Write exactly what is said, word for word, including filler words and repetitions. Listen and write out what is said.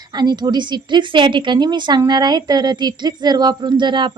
आणि थोडीशी ट्रिक्स या ठिकाणी मी सांगणार आहे. तर ती ट्रिक्स जर वापरून जर आपण.